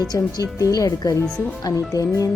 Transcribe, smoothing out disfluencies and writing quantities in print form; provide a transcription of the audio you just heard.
ચમચી તેલ એડ કરીશું અને તેની